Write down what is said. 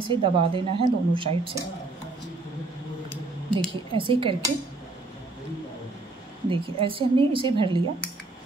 ऐसे दबा देना है दोनों साइड से। देखिए ऐसे करके, देखिए ऐसे हमने इसे भर लिया।